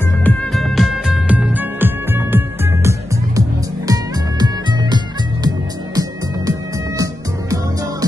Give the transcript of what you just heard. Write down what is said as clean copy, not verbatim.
(no speech)